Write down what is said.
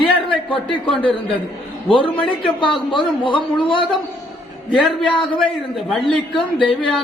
வியர்வை கொட்டி கொண்டிருந்தது. 1 மணிக்கு பார்க்கும்போது முகம் முழுவதும் வியர்வையாகவே இருந்தது. வள்ளிக்கும்.